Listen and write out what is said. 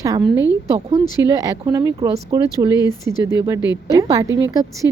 সামনেই তখন ছিল, এখন আমি ক্রস করে চলে এসেছি যদিও বা ডেটটা। ওই পার্টি মেকআপ ছিল।